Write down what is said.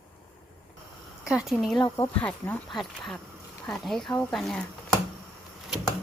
ค่ะทีนี้เราก็ผัดเนาะผัดผักผัดให้เข้ากันค่ะ